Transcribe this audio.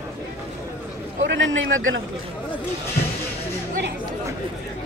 ورانا ما كنا.